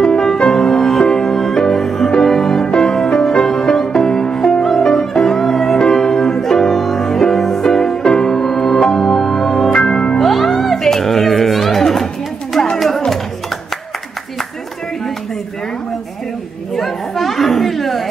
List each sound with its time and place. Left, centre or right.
0.0 s music: centre
9.7 s music: centre
10.2 s music: centre
16.7 s chatter: centre